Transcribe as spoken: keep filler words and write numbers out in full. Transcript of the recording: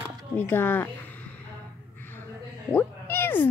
We got, what is